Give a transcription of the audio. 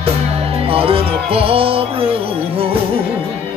Out in a ballroom.